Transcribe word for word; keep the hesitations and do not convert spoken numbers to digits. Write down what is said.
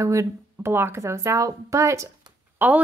I would block those out, but all